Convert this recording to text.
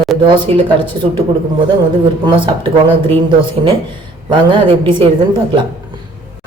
தோசையில் கரைச்சி சுட்டு கொடுக்கும்போது அவங்க வந்து விருப்பமாக சாப்பிட்டுக்குவாங்க க்ரீன் தோசைன்னு. வாங்க அதை எப்படி செய்கிறதுன்னு பார்க்கலாம்.